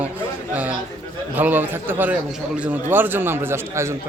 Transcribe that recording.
ভালোভাবে থাকতে পারে এবং সকলের জন্য দোয়ার জন্য আমরা জাস্ট আয়োজন।